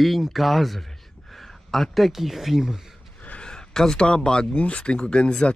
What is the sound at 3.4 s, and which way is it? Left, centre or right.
Speech, centre.